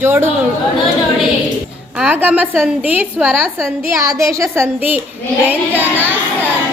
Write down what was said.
ಜೋಡು. ಆಗಮ ಸಂಧಿ, ಸ್ವರ ಸಂಧಿ, ಆದೇಶ ಸಂಧಿ, ವ್ಯಂಜನ.